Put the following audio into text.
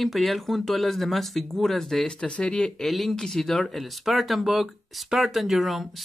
Imperial junto a las demás figuras de esta serie, el Inquisidor, el Spartan Bug, Spartan Jerome,